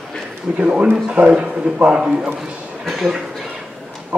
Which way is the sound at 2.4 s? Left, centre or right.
Centre.